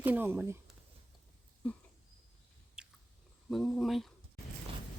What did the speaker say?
พี่น้องบัดนี้ เบิ่งไหม